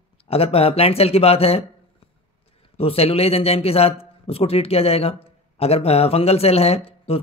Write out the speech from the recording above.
अगर plant cell की बात है तो सेलुलेज एंजाइम के साथ उसको ट्रीट किया जाएगा। अगर फंगल सेल है तो